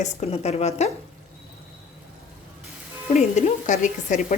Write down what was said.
వేసుకున్న తర్వాత ఇప్పుడు ఇందులో కర్రీకి సరిపడా.